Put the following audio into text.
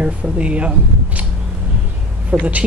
For the